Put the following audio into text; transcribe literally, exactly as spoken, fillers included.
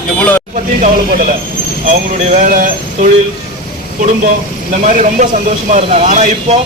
இவ்வளோ பற்றியும் கவலைப்படலை. அவங்களுடைய வேலை, தொழில், குடும்பம், இந்த மாதிரி ரொம்ப சந்தோஷமா இருந்தாங்க. ஆனால் இப்போ.